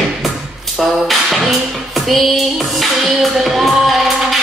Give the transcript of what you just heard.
For me, feel the light.